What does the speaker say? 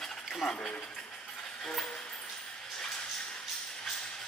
Come on, baby.